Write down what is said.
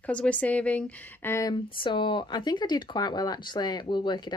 because we're saving. So I think I did quite well actually. We'll work it